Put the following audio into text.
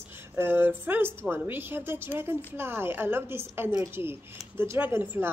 First one, we have the dragonfly. I love this energy, the dragonfly.